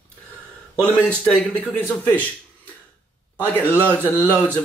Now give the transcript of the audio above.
On the menu today, going to be cooking some fish. I get loads and loads of